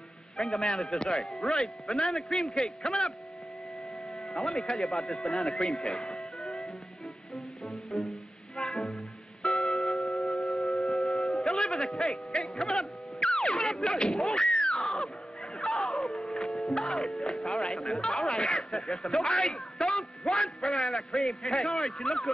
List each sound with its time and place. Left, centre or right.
0.4 s a man's voice: centre
4.4 s speech: centre
5.9 s music: centre
7.6 s music: centre
13.8 s speech: centre
14.8 s music: centre
18.4 s speech: centre